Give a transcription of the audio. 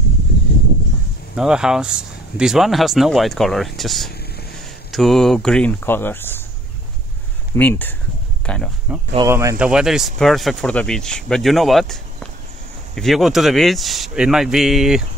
Another house. This one has no white color, just two green colors. Mint, kind of, no? Oh man, the weather is perfect for the beach. But you know what? If you go to the beach, it might be